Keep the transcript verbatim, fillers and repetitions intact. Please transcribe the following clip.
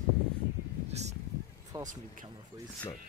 Just pass me the camera, please. No.